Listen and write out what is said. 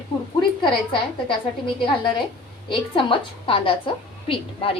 कुरकुरीत करायचं आहे, तर त्यासाठी मी इथे घालणार आहे 1 चम्मच तांदळाचं पीठ बारीक.